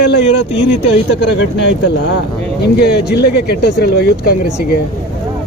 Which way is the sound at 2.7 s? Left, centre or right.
Left.